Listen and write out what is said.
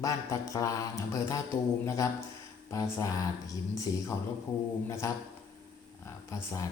บ้านตะกลางอำเภอท่าตูมนะครับ ปราสาทหินศรีขอรภูมินะครับ ปราสาท